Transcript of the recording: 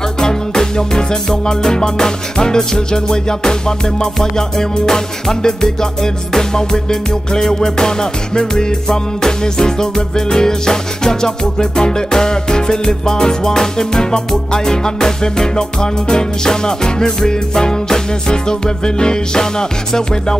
Continue music down a Lebanon, and the children where you 12 and them a fire M1, and the bigger heads them a with the nuclear weapon. Me read from Genesis to Revelation. Jah Jah put it on the earth, fi live as one. Him never put I and never make no contention. Me read from Genesis to Revelation. Say whether